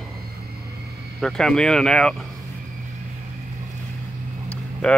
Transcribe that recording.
They're coming in and out.